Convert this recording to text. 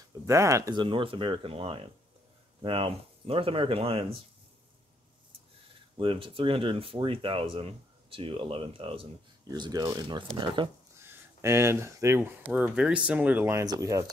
But that is a North American lion. Now, North American lions lived 340,000 to 11,000 years ago in North America. And they were very similar to lions that we have.